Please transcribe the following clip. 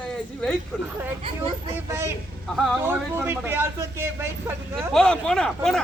Wait பண்ணு. Excuse me, wait. Don't ஆஹா, அவன் wait பண்ண move it. We also came. Wait பண்ணுங்க. போனா போனா போனா.